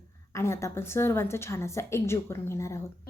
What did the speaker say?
आणि आता आपण सर्वांचं छान असा एकजीव करून घेणार आहोत.